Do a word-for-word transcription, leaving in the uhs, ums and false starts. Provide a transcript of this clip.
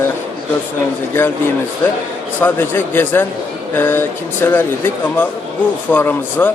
dört sene önce geldiğimizde sadece gezen e, kimseler idik ama bu fuarımıza.